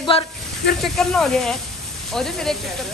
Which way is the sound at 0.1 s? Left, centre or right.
Left.